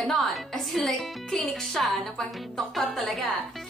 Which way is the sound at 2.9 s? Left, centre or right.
Centre.